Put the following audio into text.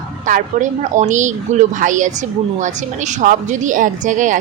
তারপরে আমার অনেকগুলো ভাই আছে, বুনু আছে, মানে সব যদি এক জায়গায়।